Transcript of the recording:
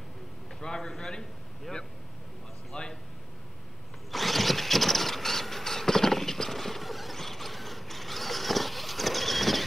Drivers ready? Yep. Watch the light.